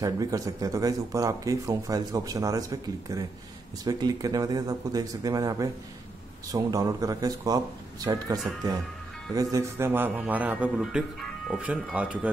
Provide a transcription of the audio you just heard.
Set भी कर सकते हैं। तो गाइस ऊपर आपके फ्रॉम फाइल्स का ऑप्शन आ रहा है, इस पर क्लिक करें। इस पर क्लिक करने के बाद आपको देख सकते हैं मैंने यहाँ पे सॉन्ग डाउनलोड कर रखा है, इसको आप सेट कर सकते हैं। तो गाइस देख सकते हैं हमारा यहाँ पे blue tick option आ चुका है।